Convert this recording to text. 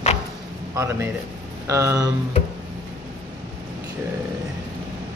Automate it. Okay.